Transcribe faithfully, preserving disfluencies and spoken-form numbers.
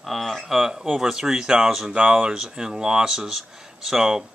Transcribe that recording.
uh, uh, over three thousand dollars in losses. So.